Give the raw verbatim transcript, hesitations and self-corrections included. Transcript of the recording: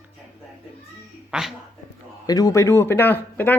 ไป ไปดูไปดูไปนั่งไปนั่ง